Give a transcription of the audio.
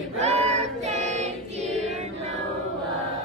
Birthday, dear Noah.